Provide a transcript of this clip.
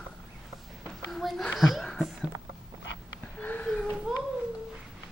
You wanna eat?